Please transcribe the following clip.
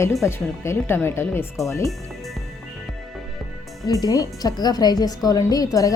పచ్చిమిరపకాయలు, టమాటాలు వేసుకోవాలి. వీటిని చక్కగా ఫ్రై చేసుకోవాలండి. త్వరగా.